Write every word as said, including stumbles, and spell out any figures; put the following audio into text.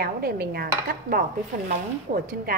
Để mình cắt bỏ cái phần móng của chân gà.